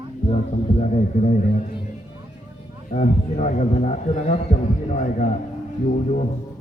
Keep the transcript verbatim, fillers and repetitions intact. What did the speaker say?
เพื่อสองเพื่อได้ก็ได้ดอก อ่ะพี่น้อยกันถนัดอยู่นะครับช่องพี่น้อยก็อยู่อยู่